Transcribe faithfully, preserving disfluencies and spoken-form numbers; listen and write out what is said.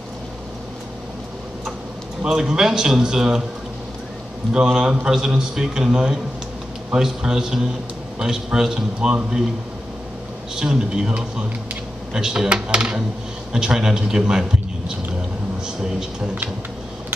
Well, the convention's uh, going on. President's speaking tonight. Vice President, Vice President wannabe, soon to be, hopefully. Actually, I, I, I'm, I try not to give my opinions of that on the stage. Gotcha.